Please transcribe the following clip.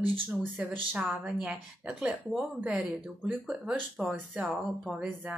Lično usavršavanje. Dakle, u ovom periodu, ukoliko je vaš posao povezan